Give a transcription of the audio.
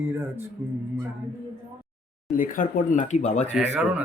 রাজকুমারী। লেখার পর নাকি বাবা চুজ 11 না।